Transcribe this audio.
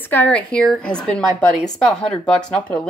This guy right here has been my buddy. It's about 100 bucks, and I'll put a